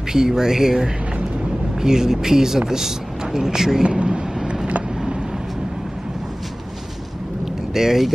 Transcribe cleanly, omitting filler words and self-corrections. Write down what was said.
Pee right here. He usually pees at this little tree. And there he